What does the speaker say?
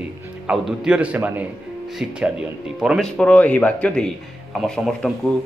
ଆଉ ଦ୍ୱିତୀୟରେ ସେମାନେ ଶିକ୍ଷା ଦିଅନ୍ତି। ପରମେଶ୍ୱର ଏହି ବାକ୍ୟ ଦେଇ ଆମ ସମସ୍ତଙ୍କୁ।